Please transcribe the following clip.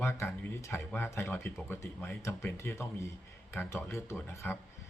ว่าการวินิจฉัยว่าไทรอยด์ผิดปกติไหมจำเป็นที่จะต้องมีการเจาะเลือดตรวจนะครับ